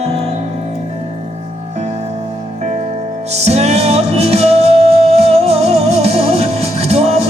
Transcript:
Все одно, хто.